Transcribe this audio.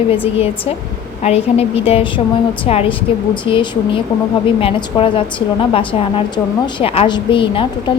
বেজে গিয়েছে। আর এখানে বিদায়ের সময় হচ্ছে আরিশকে বুঝিয়ে শুনিয়ে কোনোভাবেই ম্যানেজ করা যাচ্ছিল না বাসায় আনার জন্য, সে আসবেই না, টোটালি।